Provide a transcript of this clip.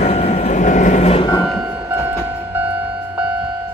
(no speech)